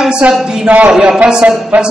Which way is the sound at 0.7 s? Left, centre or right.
Right.